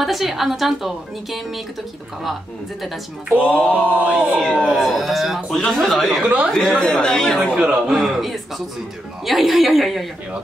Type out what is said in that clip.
私ちゃんと2軒目行く時とかは絶対出します。おー、いい。出します。こじらせてないよ。全然ないやん。から。いいですか？嘘ついてるな。いやいやいやいやいやいや。